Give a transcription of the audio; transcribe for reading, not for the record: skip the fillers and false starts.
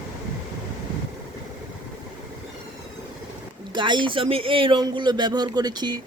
Guys, আমি এই রঙগুলো ব্যবহার করেছি।